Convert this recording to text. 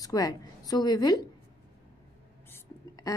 Square. So we will